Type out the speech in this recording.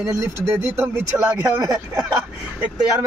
ने लिफ्ट दे दी तो मैं चला गया मैं। एक तो यार।